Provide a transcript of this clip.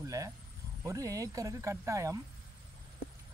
ஒரு ஏக்கருக்கு கட்டாயம்.